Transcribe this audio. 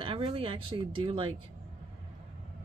I really actually do like.